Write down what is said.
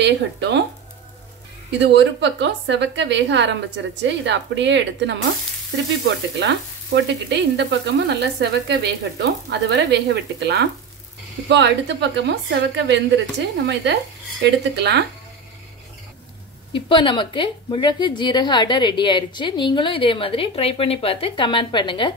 வேகட்டும். இது ஒரு பக்கம் செவக்க வேக ஆரம்பிச்சிருச்சு. இதை அப்படியே எடுத்து நம்ம திருப்பி போட்டுக்கலாம். போட்டுக்கிட்டு இந்த பக்கமும் நல்லா செவக்க வேகட்டும். அது வரை வேக விட்டுக்கலாம். இப்போ அடுத்த பக்கமும் செவக்க வெந்துருச்சு. நம்ம இதை எடுத்துக்கலாம். இப்போ நமக்கு மிளகு ஜீரக அடை ரெடி ஆயிருச்சு. நீங்களும் இதே மாதிரி ட்ரை பண்ணி பார்த்து கமெண்ட் பண்ணுங்க.